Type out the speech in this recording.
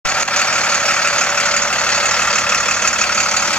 (no speech)